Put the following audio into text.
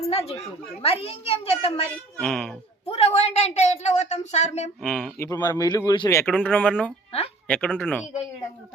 చూపింది. మరి ఇంకేం చేస్తాం మరి? పూర పోయిండి అంటే ఎట్లా పోతాం సార్ మేము? ఇప్పుడు మరి మీ ఇల్లు గురించి ఎక్కడ ఉంటున్నావు మరి నువ్వు? ఆ? ఎక్కడ ఉంటున్నావు? ఇక ఈడ.